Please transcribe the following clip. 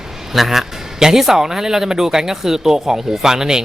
นะฮะ อย่างที่2นะฮะที่เราจะมาดูกันก็คือตัวของหูฟังนั่นเอง